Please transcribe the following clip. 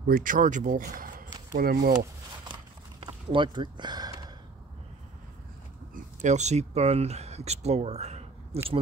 Rechargeable, one of them little electric LCFun Explorer. It's one